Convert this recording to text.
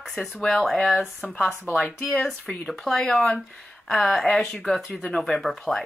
As well as some possible ideas for you to play on as you go through the November play.